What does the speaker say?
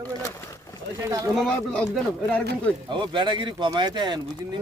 মামা, এটা আরেকদিন কই। ও বেড়াগিরি কমায় দেন, বুঝিনি।